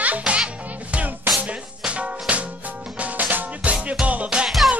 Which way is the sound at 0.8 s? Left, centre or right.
Right.